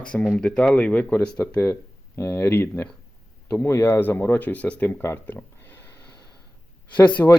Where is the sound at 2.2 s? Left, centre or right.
Left; by 4.9 s centre.